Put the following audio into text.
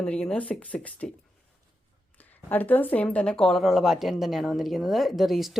വന്നിരിക്കുന്നത് 660. അടുത്തത് സെയിം തന്നെ കോളറുള്ള പാറ്റേൺ തന്നെയാണ് വന്നിരിക്കുന്നത്. ഇത്.